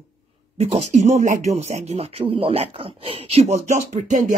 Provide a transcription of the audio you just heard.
Because he no like Dion Osagie, na true, he no like am. She was just pretending.